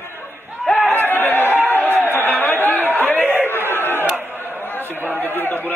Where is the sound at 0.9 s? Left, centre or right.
Left.